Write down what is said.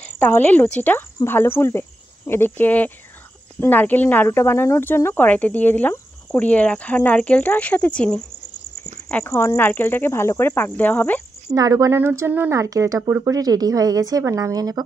তাহলে লুচিটা ভালো ফুলবে। এদিকে নারকেলের নাড়ুটা বানানোর জন্য কড়াইতে দিয়ে দিলাম কুড়িয়ে রাখা নারকেলটা আর সাথে চিনি। এখন নারকেলটাকে ভালো করে পাক দেওয়া হবে। নাড়ু বানানোর জন্য নারকেলটা পুরোপুরি রেডি হয়ে গেছে, এবার নামিয়ে নেব।